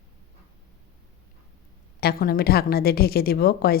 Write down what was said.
এখন আমি ঢাকনা দিয়ে ঢেকে দিব কয়েক।